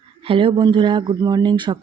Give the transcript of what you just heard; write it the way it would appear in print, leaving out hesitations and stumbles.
Hello বন্ধুরা, good morning.